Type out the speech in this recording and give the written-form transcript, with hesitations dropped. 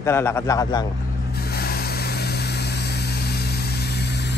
Tara, lakad-lakad lang.